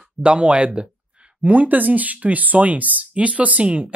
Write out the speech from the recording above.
da moeda. Muitas instituições, isso assim,